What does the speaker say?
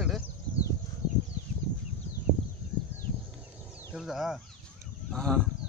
தெரியுதா? ஆ.